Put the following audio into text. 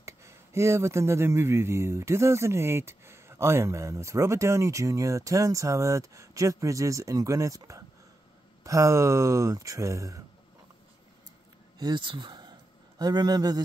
Here with another movie review. 2008 Iron Man with Robert Downey Jr., Terrence Howard, Jeff Bridges, and Gwenyth Paltrow. I remember this.